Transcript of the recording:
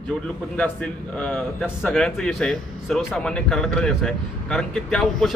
जेवढे लोकप्रतिनिधी असतील त्या सगळ्यांचं यश आहे, सर्वसामान्य कराडकरांचं यश आहे, कारण की त्या उपोषण.